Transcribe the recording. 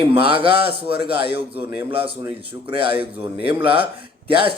मागासवर्ग आयोग जो नेमला, सुनील शुक्रे आयोग जो नेमला, त्या.